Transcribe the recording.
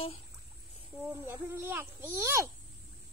ภูมิอย่าเพิ่งเรียกสิ